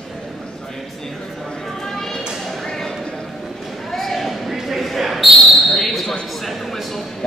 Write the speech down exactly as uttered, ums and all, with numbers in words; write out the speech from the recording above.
Green's going to set the whistle.